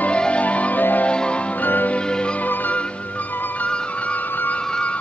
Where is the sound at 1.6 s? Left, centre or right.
Left.